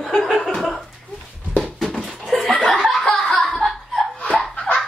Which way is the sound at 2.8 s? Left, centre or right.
Centre.